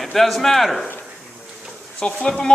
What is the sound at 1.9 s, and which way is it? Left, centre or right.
Speech, centre.